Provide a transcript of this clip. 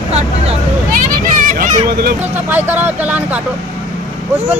यहाँ पे मतलब सफाई कराओ, चालान काटो उसको।